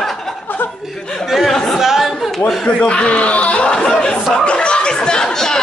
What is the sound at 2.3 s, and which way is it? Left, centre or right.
Speech, centre.